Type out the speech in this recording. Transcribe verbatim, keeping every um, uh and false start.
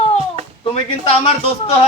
তুমি কিন্তু আমার দোস্ত।